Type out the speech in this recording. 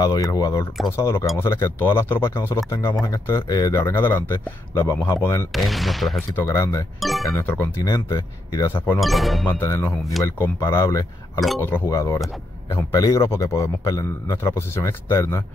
Y el jugador rosado, lo que vamos a hacer es que todas las tropas que nosotros tengamos en este de ahora en adelante las vamos a poner en nuestro ejército grande, en nuestro continente, y de esa forma podemos mantenernos en un nivel comparable a los otros jugadores. Es un peligro porque podemos perder nuestra posición externa.